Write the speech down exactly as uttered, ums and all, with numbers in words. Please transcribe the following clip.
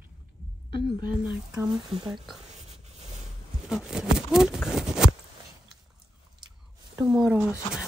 And when I come back after work, tomorrow also I